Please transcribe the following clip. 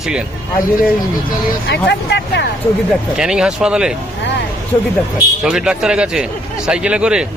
ছিলেন? আজকের এই চৌকির ডাক্তার। ক্যানিং হাসপাতালে? চৌকির ডাক্তার। চোখের ডাক্তারের কাছে সাইকেলে করে?